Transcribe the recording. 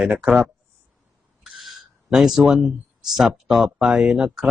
นะครับ ในส่วนศัพท์ต่อไปนะคร